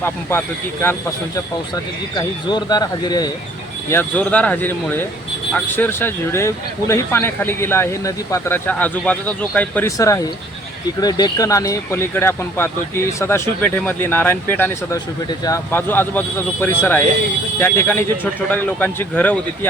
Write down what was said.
आपण पाहतो की कालपासूनच्या पावसाची जी काही जोरदार हजेरी आहे, या जोरदार हजेरीमुळे अक्षरशः झिडे पूलही पाण्याखाली गेला आहे. नदीपात्राच्या आजूबाजूचा जो काही परिसर आहे, इकडे डेक्कन आणि पलीकडे आपण पाहतो की सदाशिव पेठेमधली नारायणपेठ आणि सदाशिव पेठेच्या आजूबाजूचा जो परिसर आहे, त्या ठिकाणी जे छोटे छोट्या लोकांची घरं होती ती.